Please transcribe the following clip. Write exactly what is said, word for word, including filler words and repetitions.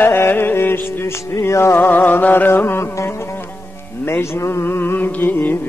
Ateş düştü yanarım Mecnun gibi.